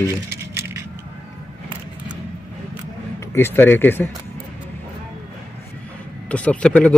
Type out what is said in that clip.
तो इस तरीके से। तो सबसे पहले।